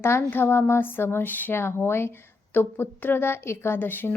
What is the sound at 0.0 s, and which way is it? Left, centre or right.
Speech, left.